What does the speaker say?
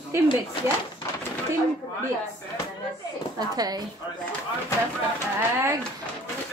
Timbits, yeah? Timbits. Okay. That's the bag.